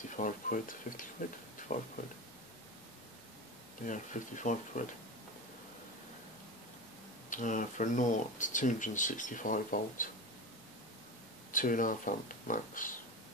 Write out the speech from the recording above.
55 quid, 50 quid, 55 quid. Yeah, 55 quid. For a 0 to 265 volt, 2.5 amp max.